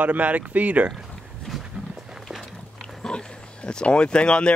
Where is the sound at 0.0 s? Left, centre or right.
Right.